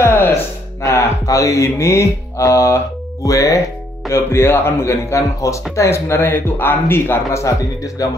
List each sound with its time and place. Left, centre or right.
0.0 s music: left
0.8 s speech: left
7.4 s speech: left